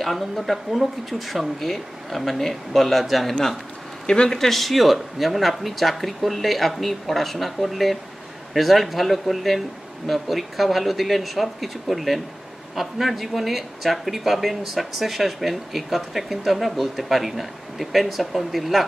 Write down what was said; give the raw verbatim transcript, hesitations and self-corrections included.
আনন্দটা কোনো কিছুর সঙ্গে মানে বলা যায় না। এবং এটা শিওর, যেমন আপনি চাকরি করলে, আপনি পড়াশোনা করলেন, রেজাল্ট ভালো করলেন, পরীক্ষা ভালো দিলেন, সব কিছু করলেন, আপনার জীবনে চাকরি পাবেন, সাকসেস আসবেন, এই কথাটা কিন্তু আমরা বলতে পারি না। Depends upon the luck.